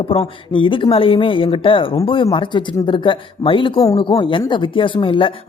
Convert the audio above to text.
அப்புறம் நீ இதுக்கு மேலேயுமே என்கிட்ட ரொம்பவே மறைச்சு வச்சுட்டு இருந்திருக்க. மயிலுக்கும் உனக்கும் எந்த வித்தியாசமும் இல்லை.